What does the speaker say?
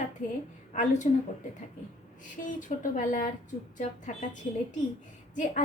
সাথে আলোচনা করতে থাকে। সেই ছোটবেলার চুপচাপ থাকা ছেলেটি যে।